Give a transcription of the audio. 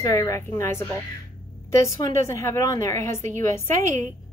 Very recognizable. This one doesn't have it on there. It has the USA.